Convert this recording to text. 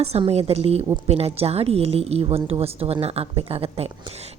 ಆ ಸಮಯದಲ್ಲಿ ಉಪ್ಪಿನ ಜಾಡಿಯಲ್ಲಿ ಈ ಒಂದು ವಸ್ತುವನ್ನು ಹಾಕಬೇಕಾಗತ್ತೆ.